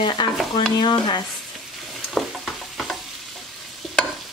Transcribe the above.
افغانی ها هست.